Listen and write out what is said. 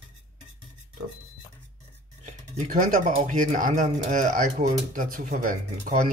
So. Ihr könnt aber auch jeden anderen Alkohol dazu verwenden.